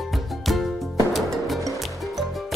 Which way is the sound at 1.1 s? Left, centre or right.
Centre.